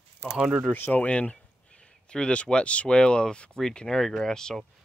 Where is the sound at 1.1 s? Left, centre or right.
Left.